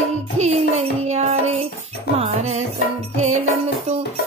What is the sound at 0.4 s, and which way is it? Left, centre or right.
Music, right.